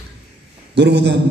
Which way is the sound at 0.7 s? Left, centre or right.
Right.